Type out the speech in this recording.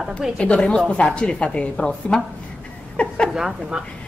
Quindi E dovremo sposarci l'estate prossima. Scusate, ma.